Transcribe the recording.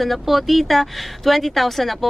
Na po, tita, 20,000 na po.